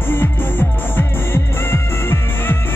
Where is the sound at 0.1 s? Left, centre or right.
Left.